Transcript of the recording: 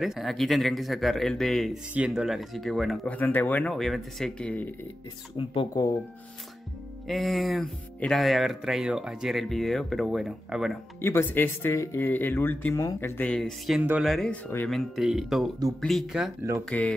Aquí tendrían que sacar el de 100 dólares, así que bueno, bastante bueno. Obviamente sé que es un poco... Era de haber traído ayer el video, pero bueno. Ah, bueno. Y pues este, el último, el de 100 dólares, obviamente duplica lo que